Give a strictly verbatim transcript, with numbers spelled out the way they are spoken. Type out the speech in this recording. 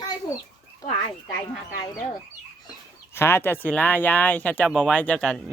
ไกลผู้ ไกลไกลมาไกลเด้อ ข้าจะสิลายายข้าเจ้าบ่ไหว้เจ้ากัน